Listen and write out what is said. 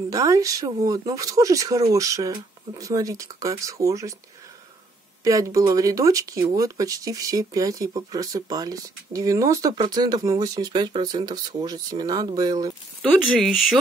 Дальше вот, ну, всхожесть хорошая. Вот смотрите, какая всхожесть. 5 было в рядочке, и вот почти все 5 и попросыпались. 90%, ну 85% всхожесть семена от Беллы. Тут же еще